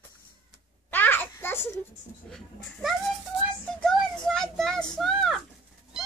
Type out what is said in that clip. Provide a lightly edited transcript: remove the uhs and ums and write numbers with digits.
Ah, it doesn't want to go inside the sock.